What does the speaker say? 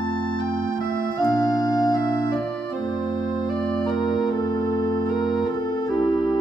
(no speech)